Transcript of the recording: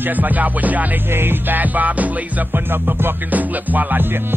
Just like I was Johnny Cage. Bad vibes blaze up another fucking slip while I dip.